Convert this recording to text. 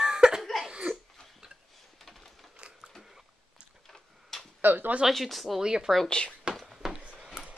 Great. Oh, so I should slowly approach.